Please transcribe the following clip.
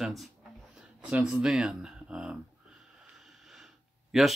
Since then. Yesterday.